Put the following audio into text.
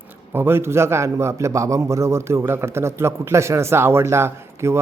बाबा, तुझा काय अनुभव आपल्या बाबांबरोबर तू एवढा करताना तुला कुठला क्षण असा आवडला किंवा?